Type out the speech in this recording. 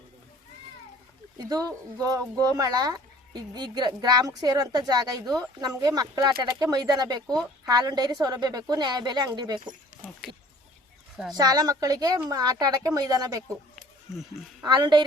ಇದು ಗೋಮಳ. ಈ ಗ್ರಾಮಕ್ಕೆ ಸೇರುವಂಥ ಜಾಗ ಇದು. ನಮಗೆ ಮಕ್ಕಳು ಆಟ ಆಡೋಕ್ಕೆ ಮೈದಾನ ಬೇಕು, ಹಾಲಿನ ಡೈರಿ ಸೌಲಭ್ಯ ಬೇಕು, ನ್ಯಾಯಬೆಲೆ ಅಂಗಡಿ ಬೇಕು. ಶಾಲಾ ಮಕ್ಕಳಿಗೆ ಆಟ ಆಡೋಕ್ಕೆ ಮೈದಾನ ಬೇಕು, ಹಾಲಿನ ಡೈರಿ.